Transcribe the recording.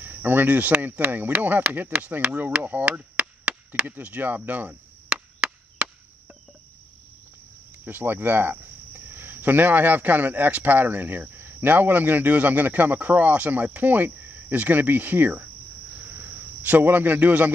And we're going to do the same thing. And we don't have to hit this thing real, real hard to get this job done. Just like that. So now I have kind of an X pattern in here. Now what I'm going to do is I'm going to come across, and my point is going to be here. So what I'm going to do is I'm